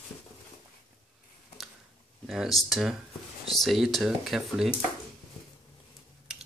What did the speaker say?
Next, see it carefully.